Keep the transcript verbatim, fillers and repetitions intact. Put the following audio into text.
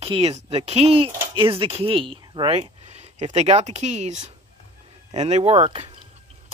Key is the key is the key, right? If they got the keys and they work,